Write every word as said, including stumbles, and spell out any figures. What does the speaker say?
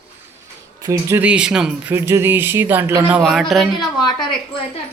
Fridge తీసినాం. Fridge తీసి దాంట్లో ఉన్న వాటర్ వాటర్ ఎక్కువ అయితే.